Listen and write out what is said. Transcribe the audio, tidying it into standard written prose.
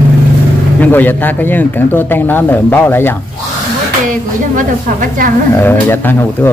Nhưng rồi giờ ta có những cảnh tôi tăng nó nở bao lại vậy. Giờ ta ngủ tôi.